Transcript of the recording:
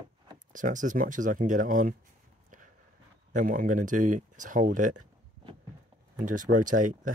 So that's as much as I can get it on. Then what I'm going to do is hold it and just rotate the